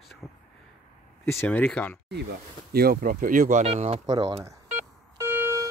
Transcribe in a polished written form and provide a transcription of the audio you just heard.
Sì, americano. Io guarda, non ho parole.